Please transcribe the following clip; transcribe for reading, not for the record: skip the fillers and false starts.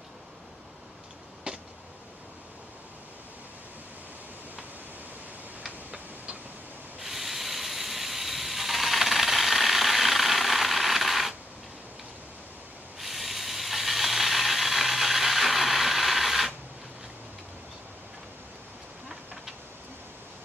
(no speech)